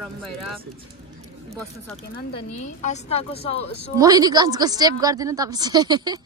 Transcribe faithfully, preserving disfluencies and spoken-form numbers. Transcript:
गरम भएर बस्न सकेन नि त नि। आस्थाको सो मोहिनीगञ्जको स्टेप गरिदिनु तपाईँ चाहिँ।